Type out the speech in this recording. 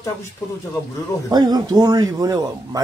자고 싶어도 제가 무료로 해드려요. 아니, 그럼 돈을 이번에.